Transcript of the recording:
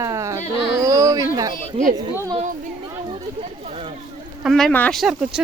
గోవింద. అమ్మాయి మాస్టర్ కూర్చో.